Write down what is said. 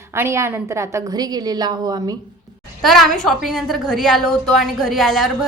आणि यानंतर आता घरी गेलेलो आहो आम्ही. तर आम्ही शॉपिंग नंतर घरी आलो होतो आणि घरी आल्यावर.